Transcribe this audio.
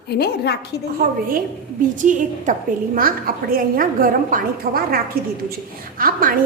એને રાખી દઈએ. હવે બીજી એક તપેલીમાં આપણે અહીંયા ગરમ પાણી થવા રાખી દીધું છે. આ પાણી.